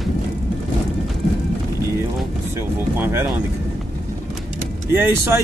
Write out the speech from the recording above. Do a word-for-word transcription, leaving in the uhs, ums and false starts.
E eu, se eu vou com a Verônica. E é isso aí.